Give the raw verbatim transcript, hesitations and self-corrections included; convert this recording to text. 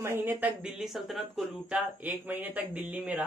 महीने तक दिल्ली सल्तनत को लूटा, एक महीने तक दिल्ली में रहा।